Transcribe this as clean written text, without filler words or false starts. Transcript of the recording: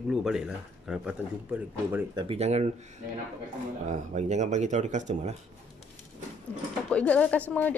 Glue balik lah. Kalau lepas tak jumpa dia glue balik. Tapi jangan Jangan nampak customer lah. Ha, jangan bagi tahu di customer lah. Takut juga kalau customer.